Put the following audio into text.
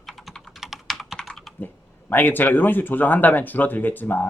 네. 만약에 제가 이런 식으로 조정한다면 줄어들겠지만.